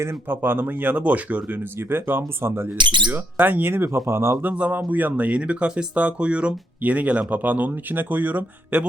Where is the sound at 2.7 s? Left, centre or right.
Right.